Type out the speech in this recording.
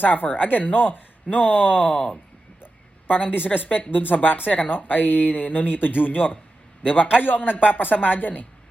Suffer. Again, no, parang disrespect dun sa boxer, ano, kay Nonito Jr. 'Di ba? Kayo ang nagpapasama diyan eh.